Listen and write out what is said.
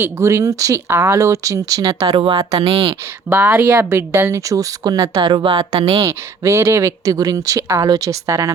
గురించి ఆలోచించిన తరువాతనే, భార్య బిడ్డల్ని చూసుకున్న తరువాతనే వేరే వ్యక్తి గురించి ఆలోచిస్తారన్నమాట.